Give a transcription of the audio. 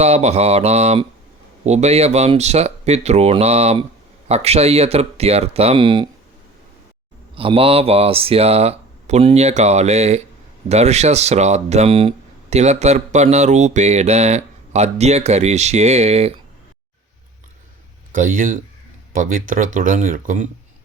மகானாம் உபயவம்ச பித்ரூணாம் அக்ஷயதிருப்த்யர்த்தம் அமாவாஸ்யா புண்ணியகாலே தர்ஷஸ்ராத்தம் திலதர்ப்பணரூபேண அத்ய கரிஷ்யே. கையில் பவித்திரத்துடன் இருக்கும்.